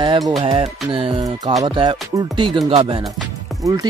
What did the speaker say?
है वो है कहावत है उल्टी गंगा बहना। उल्टी।